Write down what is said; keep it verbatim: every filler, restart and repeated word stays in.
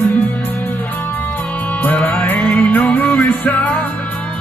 Well, I ain't no movie star.